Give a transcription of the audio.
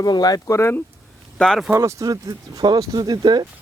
এবং লাইভ করেন। তার ফলশ্রুতিতে।